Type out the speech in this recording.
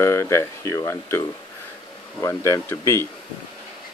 That you want them to be.